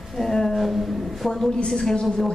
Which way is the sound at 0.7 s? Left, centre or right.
Centre.